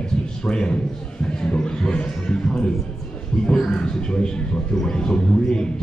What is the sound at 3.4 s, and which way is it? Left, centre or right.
A man's voice, left.